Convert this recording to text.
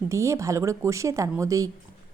দিয়ে ভালো করে কষিয়ে তার মধ্যে এই